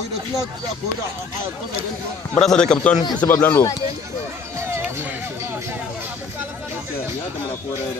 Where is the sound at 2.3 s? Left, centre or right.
Centre.